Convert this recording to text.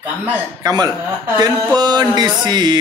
Kamal. Kamal. Thenpandi.